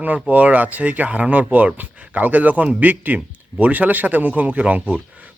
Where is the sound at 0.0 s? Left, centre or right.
Right.